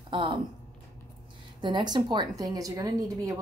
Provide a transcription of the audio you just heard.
The next important thing is you're going to need to be able